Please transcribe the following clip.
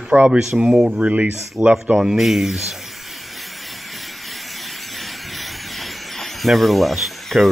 Probably some mold release left on these. Nevertheless, coat